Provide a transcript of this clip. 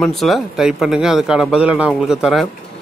கமெண்ட்ஸில் டைப் பண்ணுங்கள். அதுக்கான பதிலை நான் உங்களுக்கு தரேன்.